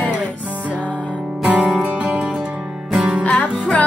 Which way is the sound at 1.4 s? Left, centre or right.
Right.